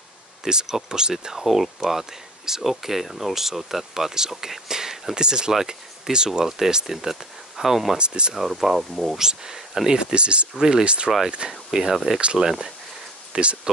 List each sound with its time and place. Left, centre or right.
0.7 s speech: centre
8.0 s speech: right
8.4 s speech: centre
9.9 s speech: right
11.7 s speech: centre
13.3 s speech: right